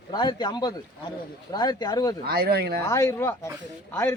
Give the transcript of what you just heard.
950, 960, 1000 ரூபாய்ங்களா? 1000 ரூபா.